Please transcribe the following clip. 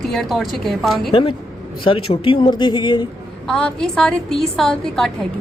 کلیئر طور چ کہہ پاواں گے۔ میم، ایہہ سارے چھوٹی عمر دے ہیگے آ جی؟ ایہہ سارے 30 سال تے گھٹ ہیگے۔